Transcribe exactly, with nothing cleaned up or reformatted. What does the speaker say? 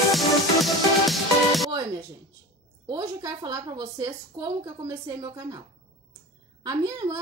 Oi, minha gente. Hoje eu quero falar pra vocês como que eu comecei meu canal. A minha irmã